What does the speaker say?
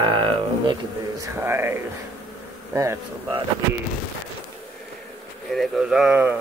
Look at this hive. That's a lot of bees. And it goes on.